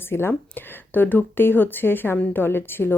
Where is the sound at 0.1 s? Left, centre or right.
Left.